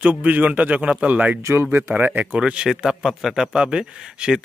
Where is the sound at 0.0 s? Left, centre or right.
Right.